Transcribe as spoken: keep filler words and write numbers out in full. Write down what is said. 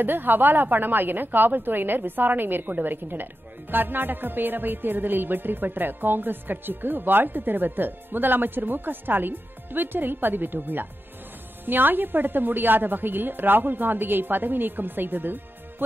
ஹவாலா பணமா என காவல்துறையினர் விசாரணை மேற்கொண்டு வருகின்றனர். கர்நாடக பேரவைத் தேர்தலில் வெற்றி பெற்ற காங்கிரஸ் கட்சிக்கு வாழ்த்து தெரிவித்து முதலமைச்சர் மு க ஸ்டாலின் டுவிட்டரில் பதிவிட்டுள்ளார். நியாயப்படுத்த முடியாத வகையில் ராகுல்காந்தியை பதவி நீக்கம் செய்தது.